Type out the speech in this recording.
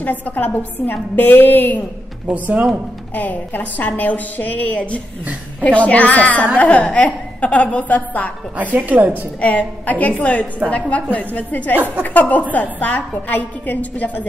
Tivesse com aquela bolsinha bem... Bolsão? É, aquela Chanel cheia de... Aquela bolsa saco? É, a bolsa saco. Aqui é clutch. É, aqui é clutch, você tá com uma clutch. Mas se você tivesse com a bolsa saco, aí o que que a gente podia fazer?